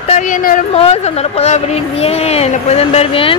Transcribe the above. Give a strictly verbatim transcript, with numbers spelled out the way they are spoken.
Está bien hermoso, no lo puedo abrir bien. ¿Lo pueden ver bien?